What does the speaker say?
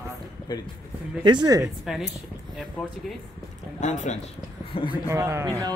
Very It's a mix Is it? between Spanish, Portuguese, and French. We know.